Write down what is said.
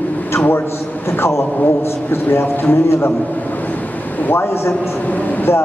Towards the cull of wolves because we have too many of them. Why is it that